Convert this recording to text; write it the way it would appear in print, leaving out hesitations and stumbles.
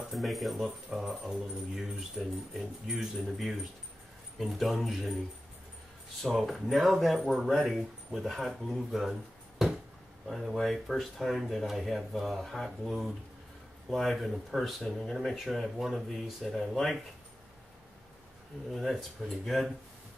To make it look a little used and used and abused and dungeony. So now that we're ready with the hot glue gun, by the way, first time that I have hot glued live in a person, I'm going to make sure I have one of these that I like. That's pretty good.